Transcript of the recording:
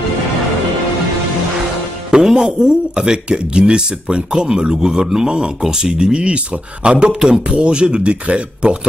Au moment où, avec Guinée7.com, le gouvernement, en Conseil des ministres, adopte un projet de décret portant